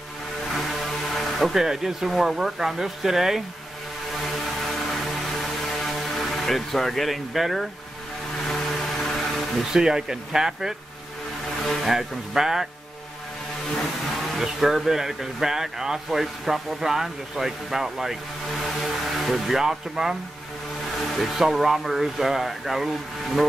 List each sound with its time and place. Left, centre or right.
0.6 s speech: centre
5.9 s speech: centre
9.0 s vehicle: centre
9.7 s speech: centre
14.4 s speech: centre
19.1 s speech: centre
21.2 s speech: centre